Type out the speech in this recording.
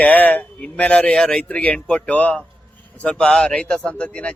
ಇನ್ಮೇಲಾರೆ ರೈತರಿಗೆ ಹೆಣ್ ಕೊಟ್ಟು ಸ್ವಲ್ಪ ರೈತ ಸಂತತಿನ.